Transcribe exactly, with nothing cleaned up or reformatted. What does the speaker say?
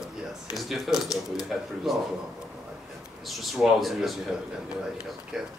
Yes. Is it your first dog or you had previously? No, no, no, no. I have. It's just throughout the years you have it. Yeah, And I have cat.